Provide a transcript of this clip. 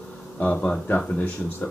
of definitions that